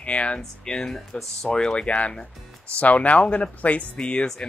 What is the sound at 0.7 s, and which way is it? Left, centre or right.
Speech, centre.